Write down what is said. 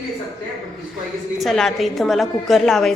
चला, आता इथं मला कुकर लावायचं.